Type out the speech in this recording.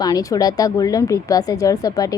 પાણી છોડાતા golden bridge પાસે જળસપાટી.